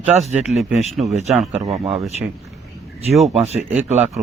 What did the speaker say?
50 જેટલી ભેંસનું વેચાણ કરવામાં આવે છે. જેઓ પાસે 1 લાખ.